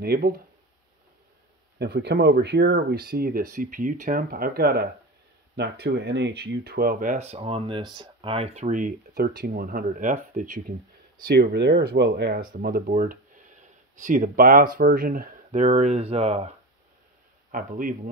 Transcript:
Enabled. And if we come over here, we see the CPU temp. I've got a Noctua NH-U12S on this i3 13100F that you can see over there, as well as the motherboard. See the BIOS version. There is, I believe,